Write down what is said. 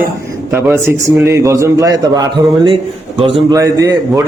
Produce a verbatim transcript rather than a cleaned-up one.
তারপরে সিক্স মিলি গর্জন প্লাই, তারপর আঠারো মিলি গর্জন প্লাই দিয়ে বোর্ড।